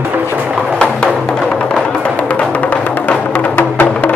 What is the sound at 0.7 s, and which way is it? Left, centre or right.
Music, centre.